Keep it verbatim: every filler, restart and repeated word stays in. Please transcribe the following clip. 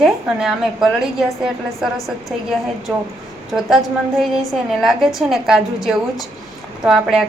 અને આમે પલળી ગયા છે એટલે સરસ જ થઈ ગયા છે. જો જોતાં જ મન થઈ જશે અને લાગે છે ને કાજુ જેવું જ. તો આપણે આ.